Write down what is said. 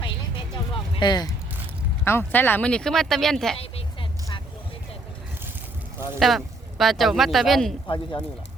ไปเลยแม่เจ้าร้องแม่ เออ เอาใส่หลายมื้อนี้คือมาตะเวนแท้ แต่ว่าเจ้ามาตะเวน พาอยู่แถวนี้แหละ